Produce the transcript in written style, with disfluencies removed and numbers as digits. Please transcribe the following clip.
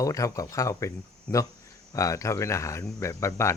ทำกับข้าวเป็นเนาะ ถ้าเป็นอาหารแบบบ้านๆ